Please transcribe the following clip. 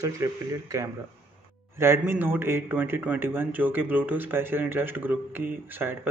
Triple rear camera. Redmi Note 8 2021 जो कि Bluetooth special interest group की site पर।